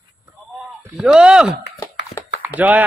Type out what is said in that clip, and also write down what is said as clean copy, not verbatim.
জয়।